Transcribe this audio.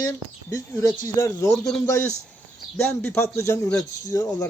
Biz üreticiler zor durumdayız. Ben bir patlıcan üreticisi olarak.